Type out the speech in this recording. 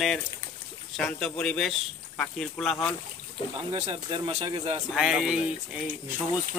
শান্ত পরিবেশ, পাখির কোলাহল, 1.5 মাস আগে যা ভাইয়ের এই সবুজ।